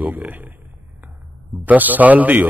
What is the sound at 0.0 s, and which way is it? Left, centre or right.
Speech, right.